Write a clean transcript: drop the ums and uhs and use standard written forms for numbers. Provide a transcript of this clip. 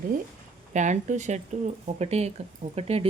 Pant shirt ఒకటే ఒకటే.